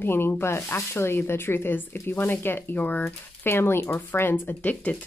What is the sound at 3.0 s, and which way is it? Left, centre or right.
Speech, left.